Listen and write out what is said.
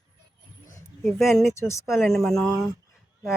ఇవే అన్నీ చూసుకోవాలండి మనం.